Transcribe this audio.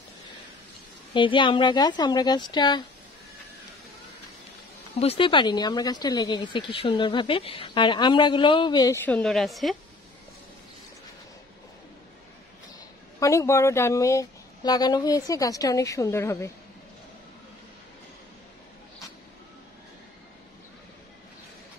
এই যে আমড়া গাছ, আমড়া গাছটা বুঝতেই পারিনি আমড়া গাছটা লেগে গেছে কি সুন্দরভাবে। আর আমড়াগুলোও বেশ সুন্দর আছে, অনেক বড় ডামে লাগানো হয়েছে, গাছটা অনেক সুন্দর হবে।